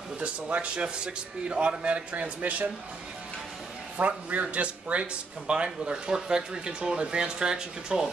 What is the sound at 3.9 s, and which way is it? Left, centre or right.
Speech, right.